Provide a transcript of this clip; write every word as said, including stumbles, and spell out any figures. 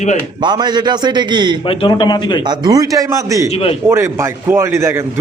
জি ভাই। বামায় যেটা আছে এটা কি? ভাই, দোনোটা মাদি ভাই। আর দুইটাই মাদি? জি ভাই। ওরে ভাই, কোয়ালিটি দেখেন।